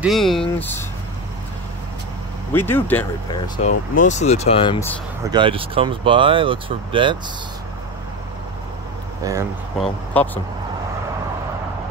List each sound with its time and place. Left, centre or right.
0.0 s speech: centre
2.5 s speech: centre
3.5 s speech: left
5.3 s speech: centre
9.2 s speech: centre
10.1 s speech: centre